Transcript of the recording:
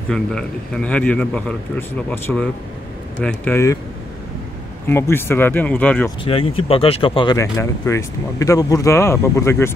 Göndəririk. Yəni hər yerinə baxarıq, görürsünüz, bax açılıb, rəng dəyib. Amma bu hissələrdə yəni udar yoxdur. Yəqin ki, bagaj qapağı rənglənib böyük ehtimal. Bir də bu burada, bax burada görürsünüz.